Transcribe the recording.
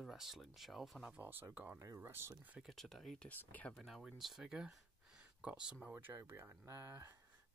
The wrestling shelf, and I've also got a new wrestling figure today, this Kevin Owens figure. Got Samoa Joe behind there.